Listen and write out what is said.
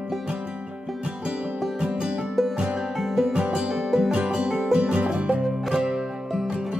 (no speech)